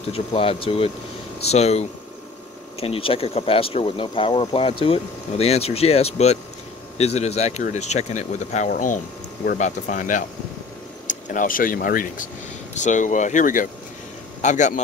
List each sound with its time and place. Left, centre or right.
0.1 s speech: left